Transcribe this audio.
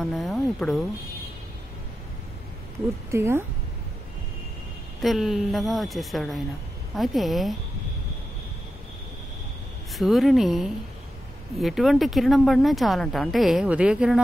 ఉన్నాయో ఇప్పుడు పూర్తిగా తెల్లగా వచ్చేసాడు ఆయన. అయితే సూర్యుని ఎటువంటి కిరణం పడినా చాలంట. అంటే ఉదయ కిరణాలు.